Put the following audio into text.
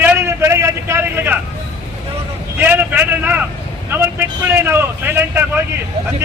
ಹೇಳಿದ್ವಿ ಬೆಳಗ್ಗೆ ಅಧಿಕಾರಿಗಳಿಗೆ, ಇದೇನು ಬೇಡಣ್ಣ, ನಮ್ಮನ್ನು ಬಿಟ್ಬಿಡಿ, ನಾವು ಸೈಲೆಂಟ್ ಆಗಿ ಹೋಗಿ.